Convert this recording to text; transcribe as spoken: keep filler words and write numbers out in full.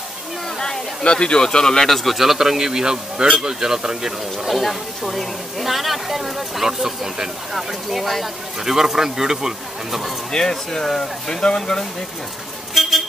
નથી જો. ચલો, let us go Jaltarangi. We have beautiful Jalataranghi. Lots of fountain, river front, beautiful Ahmedabad. Yes, uh, Vrindavan Garden देख लिया.